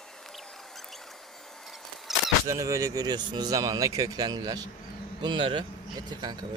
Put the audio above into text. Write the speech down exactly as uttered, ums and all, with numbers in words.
Saçlarını böyle görüyorsunuz, zamanla köklendiler. Bunları getir kanka böyle.